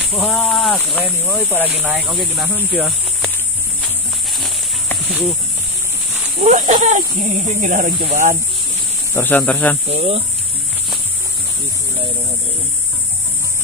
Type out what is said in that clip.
Wah, keren nih, woi, lagi naik oke genaheun sia. Wah, ini orang cobaan. Terusan, terusan. Tuh. Bismillahirrahmanirrahim.